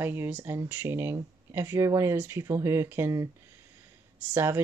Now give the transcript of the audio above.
I use in training. If you're one of those people who can savage